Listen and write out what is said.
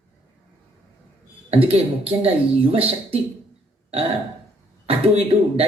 అందుకే ముఖ్యంగా ఈ యువ శక్తి అటు ఇటు.